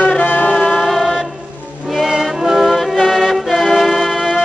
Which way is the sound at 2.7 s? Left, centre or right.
Centre.